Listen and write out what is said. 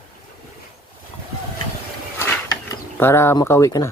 Para makauwi ka na.